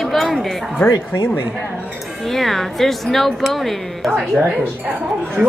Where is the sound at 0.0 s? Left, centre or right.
Centre.